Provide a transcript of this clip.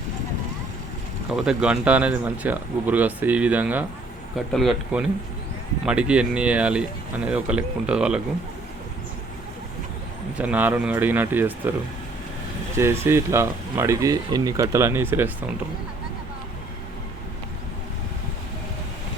కాకపోతే గంట అనేది మంచిగా గుబురుగా వస్తాయి. ఈ విధంగా కట్టలు కట్టుకొని మడికి ఎన్ని వేయాలి అనేది ఒక లెక్క ఉంటుంది వాళ్ళకు. మంచిగా నారును కడిగినట్టు చేస్తారు. చేసి ఇట్లా మడికి ఎన్ని కట్టలని విసిరేస్తూ ఉంటారు.